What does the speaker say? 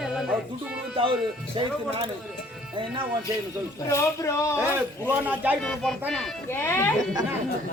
அவர் துட்டு கொடுக்க தவறு செய்து நானு என்ன உன் செய்யணும் சொல்லு. Bro bro. ஏய் ப்ரோ, நான் ஜாக்கெட் போறதானே. ஏ.